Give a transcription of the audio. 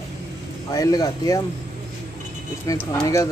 Oil लगाते हैं हम इसमें खाने का।